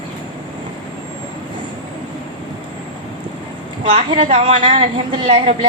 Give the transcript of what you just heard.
வாஹிர தஅவானா அல்ஹம்துலில்லாஹி ரப்பில்.